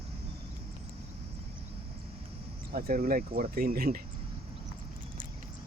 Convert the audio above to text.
ఆ చెరువులో ఎక్కువ పడుతుంది ఏంటంటే.